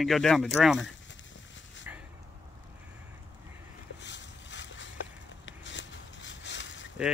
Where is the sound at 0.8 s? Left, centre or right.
Left.